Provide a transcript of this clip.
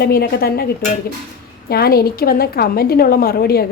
മീനൊക്കെ തന്നെ കിട്ടുമായിരിക്കും. എനിക്ക് വന്ന കമൻറ്റിനുള്ള മറുപടിയാണ്.